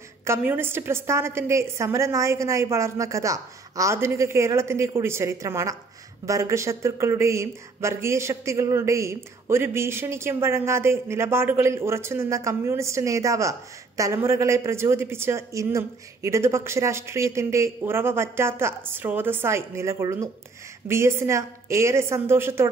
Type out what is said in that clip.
Communist പ്രസ്ഥാനത്തിന്റെ സമരനായകനായി വളർന്ന കഥ ആധുനിക കേരളത്തിന്റെ കൂടി ചരിത്രമാണ്. വർഗശത്രുക്കളുടെയും വർഗീയ ശക്തികളുടെയും ഒരു ഭീഷണിക്കും വഴങ്ങാതെ നിലപാടുകളിൽ ഉറച്ചുനിന്ന കമ്മ്യൂണിസ്റ്റ് നേതാവ് തലമുറകളെ പ്രചോദിപ്പിച്ച് ഇന്നും ഇടതുപക്ഷ രാഷ്ട്രീയത്തിന്റെ ഉറവ വറ്റാത്ത സ്രോതസ്സായി നിലകൊള്ളുന്നു. VSന് ഏറെ സന്തോഷത്തോടെ.